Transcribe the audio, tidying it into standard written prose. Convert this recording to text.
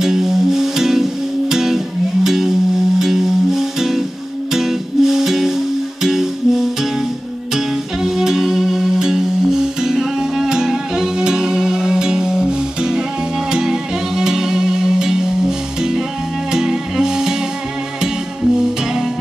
(no speech)